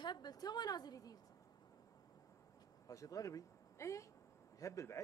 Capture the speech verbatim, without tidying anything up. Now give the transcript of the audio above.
يهبل، تو نازل جديد. هذا شريط غربي. إيه. يهبل بعد.